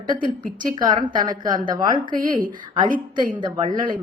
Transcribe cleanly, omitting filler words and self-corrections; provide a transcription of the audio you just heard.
கட்டத்தில் பிச்சைக்காரன் தனக்கு அந்த வாழ்க்கையை அளித்த இந்த வள்ளலை.